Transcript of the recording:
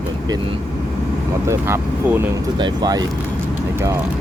เป็น มอเตอร์พับคู่หนึ่งชุดสายไฟ แล้วก็